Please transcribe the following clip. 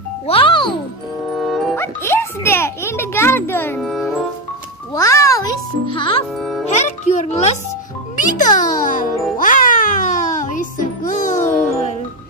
Wow! What is that in the garden? Wow, it's half Hercules beetle. Wow, it's so cool.